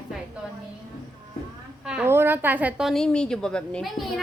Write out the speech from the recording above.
ใส่ตอนนี้ ค่ะ โอ้หน้าตายใส่ตอนนี้มีอยู่บ่แบบนี้ ไม่มี.